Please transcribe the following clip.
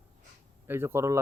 এই যে করলা।